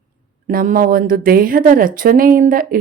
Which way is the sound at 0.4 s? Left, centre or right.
Right.